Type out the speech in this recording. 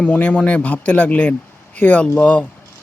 মনে মনে ভাবতে লাগলেন, হে আল্লাহ,